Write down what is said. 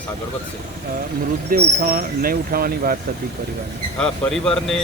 આગળ વધશે. મૃતદેહ ઉઠાવવા નહીં ઉઠાવવાની વાત હતી પરિવારની. હા, પરિવારને.